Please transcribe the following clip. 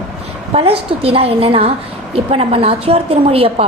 பலஸ்துதினா என்னன்னா, இப்போ நம்ம நாச்சியார் திருமொழியை